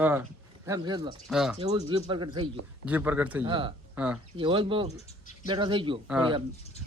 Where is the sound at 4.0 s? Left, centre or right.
Centre.